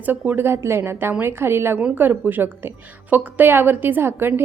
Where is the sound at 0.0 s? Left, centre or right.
Right.